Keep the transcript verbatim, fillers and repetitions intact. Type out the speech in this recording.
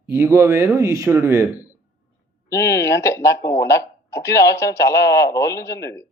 Ego వేరు, ఈశ్వరుడు వేరు. ఉమ్, అంతే. నాకు నాకు పుట్టిన ఆలోచన చాలా రోజుల నుంచి ఉంది ఇది.